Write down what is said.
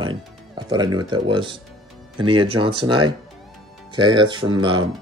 I thought I knew what that was. Henia johnsoni. Okay, that's from